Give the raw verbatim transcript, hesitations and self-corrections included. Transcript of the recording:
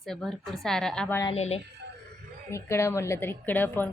भरपूर सारं आबाळ आलेलं आहे. इकडं म्हणलं तर इकडं पण.